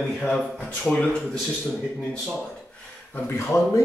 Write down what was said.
We have a toilet with a cistern hidden inside. And behind me,